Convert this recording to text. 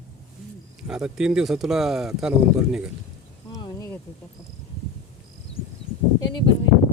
आता 3 दिवसात तुला कालवण बरं निघेल. निघत होतं. त्यांनी पण.